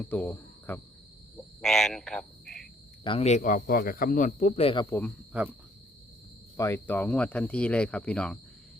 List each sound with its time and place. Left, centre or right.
0.0 s cricket: centre
1.6 s speech: centre
3.0 s speech: left
5.3 s speech: centre
6.6 s speech: centre